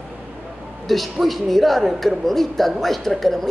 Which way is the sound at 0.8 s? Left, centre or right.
Centre.